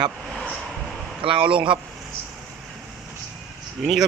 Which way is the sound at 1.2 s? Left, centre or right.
Right.